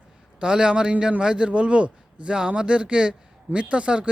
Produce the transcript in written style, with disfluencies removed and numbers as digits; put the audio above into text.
তাহলে আমার ইন্ডিয়ান ভাইদের বলবো যে আমাদেরকে মিথ্যাচার।